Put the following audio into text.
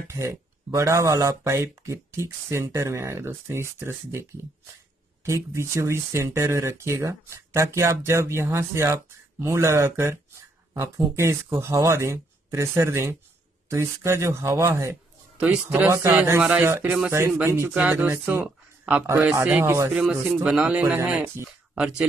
है बड़ा वाला पाइप के ठीक सेंटर में आएगा दोस्तों। इस तरह से देखिए, ठीक बीचों बीच सेंटर में रखिएगा, ताकि आप जब यहाँ से आप मुंह लगाकर फूकें, इसको हवा दें, प्रेशर दें, तो इसका जो हवा है, तो इस तरह से हमारा स्प्रे मशीन बन चुका है दोस्तों। आपको ऐसे एक स्प्रे मशीन बना लेना है और।